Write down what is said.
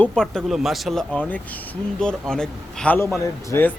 দোপাট্টাগুলো মাশাআল্লাহ অনেক সুন্দর, অনেক ভালো মানের ড্রেস।